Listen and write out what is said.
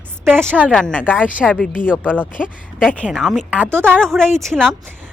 Special রান্না গায়ক সাহেবের বিয়ে উপলক্ষে। দেখেন আমি এত তাড়াহুড়াই ছিলাম।